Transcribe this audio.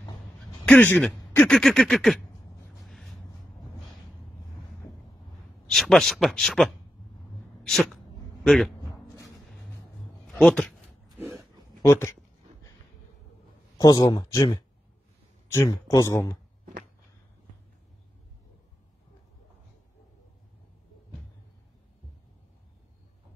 Кір үйшігіне. Кір, кір, кір, кір, кір, кір. Шықпа, шықпа, шықпа. Шық. Бері кел. Отыр. Отыр. Қозғалма, Джимми. Джимми, қозғалма.